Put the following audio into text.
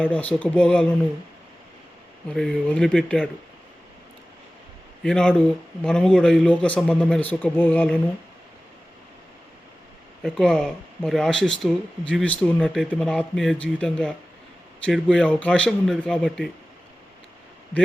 ఆ సుఖభోగాలను మరి వదిలిపెట్టాడు. ఈనాడు మనము కూడా ఈ లోక సంబంధమైన సుఖభోగాలను ఎక్కువ మరి ఆశిస్తూ జీవిస్తూ ఉన్నట్టయితే మన ఆత్మీయ జీవితంగా చెడిపోయే అవకాశం ఉన్నది. కాబట్టి.